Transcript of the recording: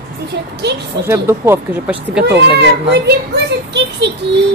Уже в духовке, уже почти готов, наверное. Будем кушать кексики.